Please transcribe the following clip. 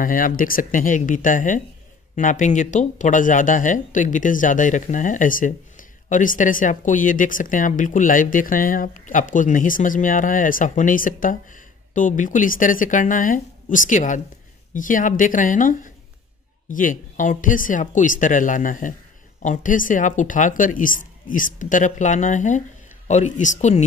है। आप देख सकते हैं एक बीता है, नापेंगे तो थोड़ा ज़्यादा है तो एक बीते से ज़्यादा ही रखना है ऐसे। और इस तरह से आपको ये देख सकते हैं, आप बिल्कुल लाइव देख रहे हैं, आपको नहीं समझ में आ रहा है, ऐसा हो नहीं सकता, तो बिल्कुल इस तरह से करना है। उसके बाद ये आप देख रहे हैं ना, ये औंठे से आपको इस तरह लाना है, औंठे से आप उठाकर इस तरफ लाना है और इसको।